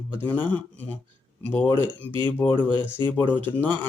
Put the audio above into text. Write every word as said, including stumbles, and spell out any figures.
பார்த்திங்கன்னா board B board C board வச்சுருந்தோம்.